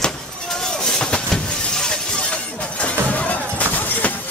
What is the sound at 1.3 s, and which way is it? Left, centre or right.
Vehicle, centre.